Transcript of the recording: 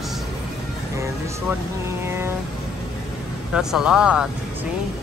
And this one here, that's a lot. See?